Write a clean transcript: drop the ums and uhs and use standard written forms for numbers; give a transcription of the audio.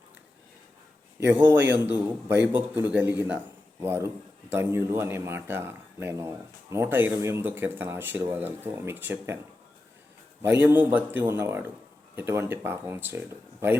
యెహోవా యందు భయభక్తులు కలిగిన వారు ధన్యులు అనే మాట నేను 128వ కీర్తన ఆశీర్వాదాలతో మీకు చెప్పాను. భయము భక్తి ఉన్నవాడు ఎటువంటి పాపం చేయడు. భయం.